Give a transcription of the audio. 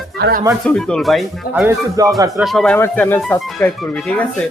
আরে আমার ছবি তোল ভাই, আমি হচ্ছে ব্লগার, তোরা সবাই আমার চ্যানেল সাবস্ক্রাইব করবি, ঠিক আছে?